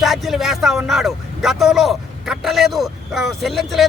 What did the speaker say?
ఛార్జీలు వేస్తా ఉన్నాడు. గతంలో కట్టలేదు, చెల్లించలేదు.